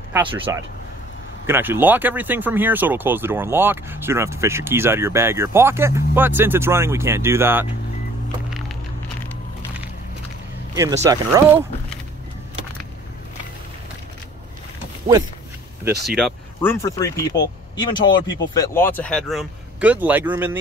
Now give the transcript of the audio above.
Passenger side. You can actually lock everything from here, so it'll close the door and lock, so you don't have to fish your keys out of your bag or your pocket. But since it's running, we can't do that. In the second row, with this seat up, room for three people, even taller people fit, lots of headroom, good legroom in